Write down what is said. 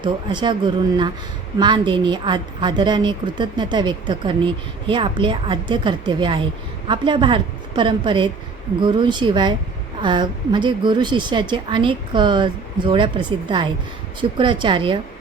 अशा गुरूंना मान देणे, आदराने कृतज्ञता व्यक्त करणे हे आपले आद्य कर्तव्य आहे. आपल्या भारत परंपरेत गुरूंशिवाय म्हणजे गुरु शिष्याचे अनेक जोड्या प्रसिद्ध आहेत. शुक्राचार्य.